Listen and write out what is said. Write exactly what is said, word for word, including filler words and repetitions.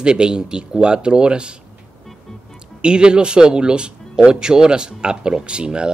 De veinticuatro horas y de los óvulos ocho horas aproximadamente.